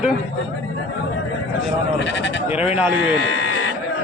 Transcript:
24,000.